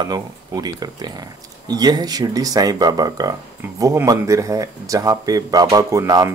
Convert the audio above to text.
पूरी करते हैं। यह है शिरडी साईं बाबा का वो मंदिर है जहाँ पे बाबा को नाम।